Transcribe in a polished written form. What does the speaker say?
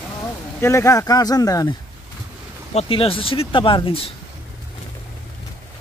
यसले काट्छ नि त, अनि पत्तीले जस्तो सिरित्त पारिदिन्छ।